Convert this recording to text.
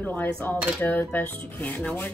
Utilize all the dough the best you can. Now we're